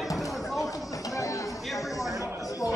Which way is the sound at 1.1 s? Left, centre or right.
Left.